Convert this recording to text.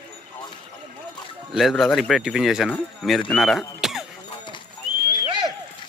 లేదు బ్రదర్, ఇప్పుడే టిఫిన్ చేశాను. మీరు తిన్నారా?